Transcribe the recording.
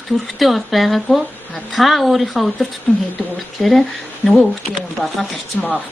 Төрөхдөө бол байгаагүй. Та өөрийнхөө өдөр тутам хийдэг үйлдлээрээ нөгөө хүүхдийн юм болгоод тавьсан байгаа.